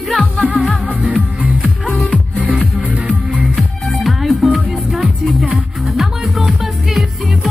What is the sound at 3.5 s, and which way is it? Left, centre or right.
Music, centre.